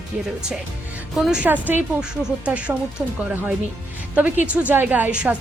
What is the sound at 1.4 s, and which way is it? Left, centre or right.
Speech, right.